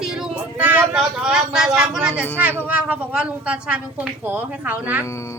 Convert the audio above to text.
ที่ลุงตา ตาชาญก็น่าจะใช่เพราะว่าเขาบอกว่าลุงตาชาญเป็นคนขอให้เขานะ อืม